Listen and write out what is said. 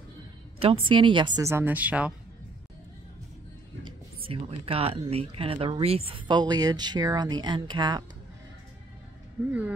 Don't see any yeses on this shelf. Let's see what we've got in the kind of the wreath foliage here on the end cap.